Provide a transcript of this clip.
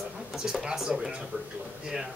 It's just plastic. Probably tempered glass. Yeah.